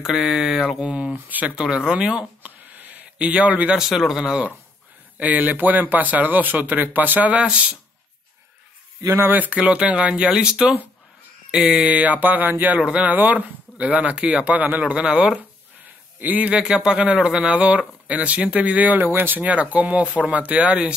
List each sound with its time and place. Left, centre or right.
0.0 s speech: centre
1.1 s speech: right
1.9 s a man's voice: centre
2.6 s a sound: right
3.2 s a man's voice: right
3.7 s speech: centre
5.1 s speech: right
9.3 s speech: right
9.6 s a man's voice: right
14.5 s a man's voice: right
15.8 s a man's voice: right
19.0 s speech: right
19.4 s a man's voice: right